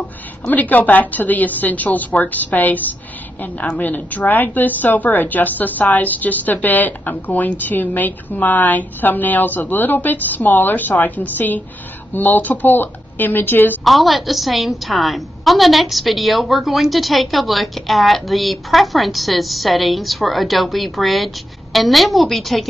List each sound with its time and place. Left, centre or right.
0.5 s a woman's voice: left
3.8 s a woman's voice: left
13.8 s a woman's voice: centre